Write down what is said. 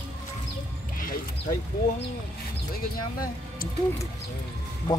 ថៃបួងស្អីក៏ញ៉ាំដែរ។